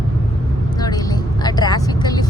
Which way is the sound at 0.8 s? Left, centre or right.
Centre.